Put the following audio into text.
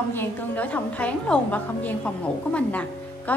Không gian tương đối thông thoáng luôn và không gian phòng ngủ của mình nè. Có.